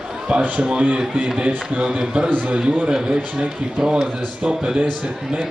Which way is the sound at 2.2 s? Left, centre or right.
Right.